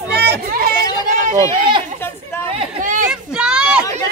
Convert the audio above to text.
Oh. Next! John!